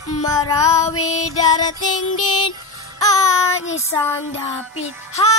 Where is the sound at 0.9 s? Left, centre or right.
Left.